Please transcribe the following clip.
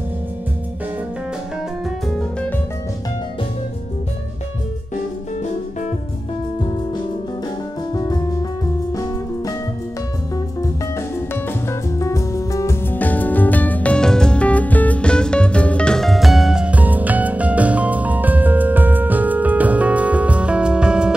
(no speech)